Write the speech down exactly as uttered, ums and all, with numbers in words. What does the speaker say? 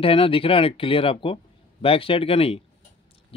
है ना, दिख रहा है क्लियर आपको? बैक साइड का नहीं।